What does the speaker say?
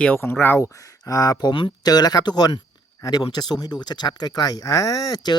ยวของเรา ผมเจอแล้วครับทุกคนเดี๋ยวผมจะซูมให้ดูชัดๆใกล้ๆเจอ